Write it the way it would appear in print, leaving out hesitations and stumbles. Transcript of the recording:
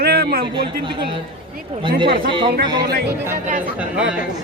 बोलतील तिकडून. तुम्ही प्रसाद खाऊन काय नाही. हा.